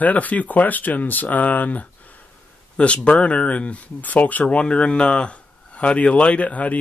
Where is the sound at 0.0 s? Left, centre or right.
Left.